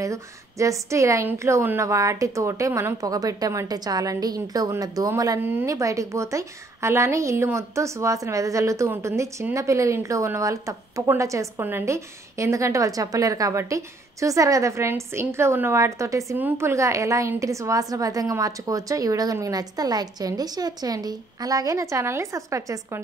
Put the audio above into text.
Just ఇలా ఇంట్లో ఉన్న వాటితోటే మనం పొగబెట్టామంటే చాలండి, ఇంట్లో ఉన్న దోమలన్నీ బయటికి పోతాయి. అలానే ఇల్లు మొత్తం సువాసన వెదజల్లుతూ ఉంటుంది. చిన్న పిల్లలు ఇంట్లో ఉన్న వాళ్ళు తప్పకుండా చేసుకోండి, ఎందుకంటే వాళ్ళు చెప్పలేరు కాబట్టి. చూసారు కదా ఫ్రెండ్స్, ఇంట్లో ఉన్న వాటితోటే సింపుల్గా ఎలా ఇంటిని సువాసన భరితంగా మార్చుకోవచ్చో. ఈ వీడియో మీకు నచ్చితే లైక్ చేయండి, షేర్ చేయండి, అలాగే నా ఛానల్ని సబ్స్క్రైబ్ చేసుకోండి.